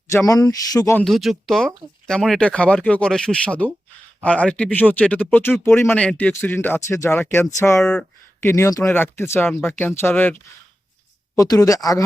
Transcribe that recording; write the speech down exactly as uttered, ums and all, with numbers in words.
যেমন সুগন্ধযুক্ত তেমন এটা খাবারকেও করে সুস্বাদু। আর আরেকটি বিষয় হচ্ছে, এটাতে প্রচুর পরিমাণে অ্যান্টিঅক্সিডেন্ট আছে। যারা ক্যান্সারকে নিয়ন্ত্রণে রাখতে চান বা ক্যান্সারের প্রতিরোধে আঘাত।